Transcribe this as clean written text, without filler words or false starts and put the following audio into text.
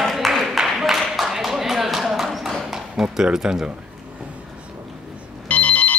もっとやりたいんじゃない？